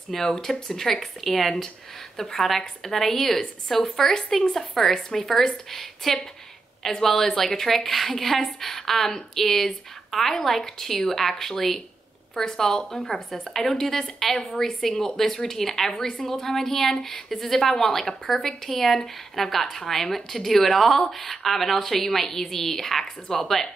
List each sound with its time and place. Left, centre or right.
0.1 s a woman's voice: centre
13.1 s a woman's voice: centre